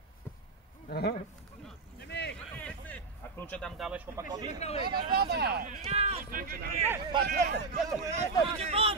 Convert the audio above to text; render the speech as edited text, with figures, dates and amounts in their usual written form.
A klucze tam dałeś chłopakowi? Patrz, jestem, jestem, jestem!